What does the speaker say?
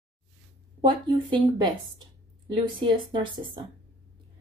What you think best, Lucius Narcissa.